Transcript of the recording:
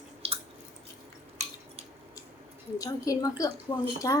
ฉันชอบกินมะเขือพวงจ้า